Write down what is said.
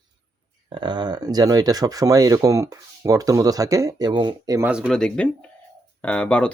যেন এটা সবসময় এরকম গর্তের মতো থাকে। এবং এই মাছগুলো দেখবেন 12।